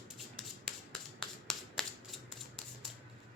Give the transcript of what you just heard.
(no speech)